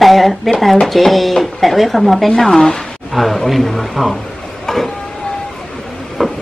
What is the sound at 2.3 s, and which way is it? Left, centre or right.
Speech, centre.